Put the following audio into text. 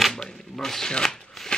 بس یار۔